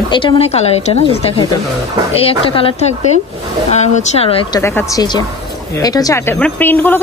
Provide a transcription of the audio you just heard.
এটা মানে কালার এটা না, জাস্ট দেখাই দেন। এই একটা কালার থাকবে, আর হচ্ছে আরো একটা দেখাচ্ছি যে এটা হচ্ছে মানে প্রিন্টগুলো।